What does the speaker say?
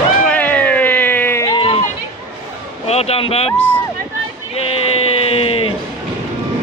Hey! Well done, Bubs. Yay!